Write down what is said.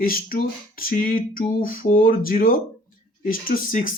is to 3240 is to 6।